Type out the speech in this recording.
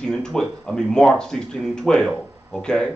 and 12. I mean Mark 16 and 12. Okay?